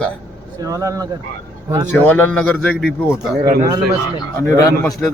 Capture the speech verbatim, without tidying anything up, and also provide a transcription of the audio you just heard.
सेवालाल नगर. सेवालाल नगरचा एक डीपी होता आणि रान मसले.